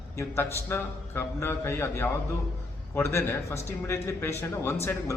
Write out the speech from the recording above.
ನೀವು ತಕ್ಷಣ ಕಬ್ಬಣ ಕೈ ಅದು ಯಾವುದು ಕೊಡ್ದೇನೆ first immediately patient ಒಂದು ಸೈಡ್ಗೆ.